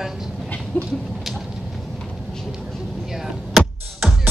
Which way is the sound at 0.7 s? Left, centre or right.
Centre.